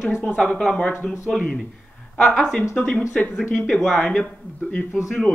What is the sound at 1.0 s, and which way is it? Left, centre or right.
Speech, centre.